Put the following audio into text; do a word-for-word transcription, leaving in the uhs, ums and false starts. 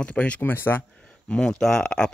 Pra gente começar a montar a